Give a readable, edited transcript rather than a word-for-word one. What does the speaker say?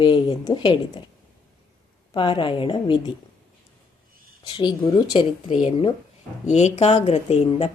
ಎಂದು ಹೇಳಿದರು. ಪಾರಾಯಣ ವಿಧಿ. ಶ್ರೀ ಗುರುಚರಿತ್ರೆಯನ್ನು ಏಕಾಗ್ರತೆಯಿಂದ.